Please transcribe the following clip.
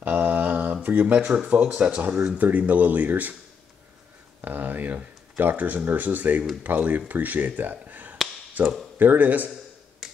For you metric folks, that's 130 milliliters. You know, doctors and nurses, they would probably appreciate that. So there it is.